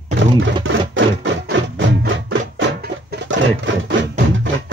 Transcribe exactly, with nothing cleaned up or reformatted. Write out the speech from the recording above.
Dum tak tak tak tak dum tak tak tak tak dum tak.